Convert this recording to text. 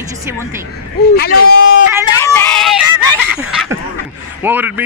Just say one thing. Hello! Hello! What would it mean?